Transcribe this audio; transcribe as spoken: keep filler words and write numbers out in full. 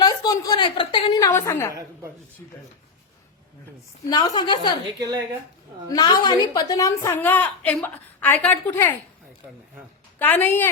कोण कोण आहे? प्रत्येकाने नावं सांगा. नाव सांगा सर. हे केलंय का? नाव आणि पदनाम सांगा. I card कुठे आहे? I card नाही हा. का नाही आहे?